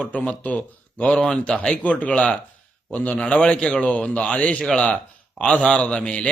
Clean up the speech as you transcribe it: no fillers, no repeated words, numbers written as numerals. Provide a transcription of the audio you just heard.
ಮತ್ತು ಗೌರವಾನ್ವಿತ ಹೈಕೋರ್ಟ್ಗಳ ಒಂದು ನಡವಳಿಕೆಗಳು, ಒಂದು ಆದೇಶಗಳ ಆಧಾರದ ಮೇಲೆ.